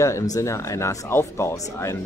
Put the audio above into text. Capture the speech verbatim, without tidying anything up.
Im Sinne eines Aufbaus, ein